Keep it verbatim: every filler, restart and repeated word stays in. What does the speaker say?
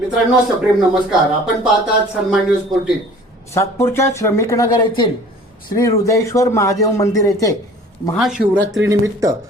मित्रांनो, सप्रेम नमस्कार. आपण पाहतात सन्मान न्यूज फोर्टीन. सातपूरच्या श्रमिकनगर येथील श्री हृदयेश्वर महादेव मंदिर येथे महाशिवरात्रीनिमित्त.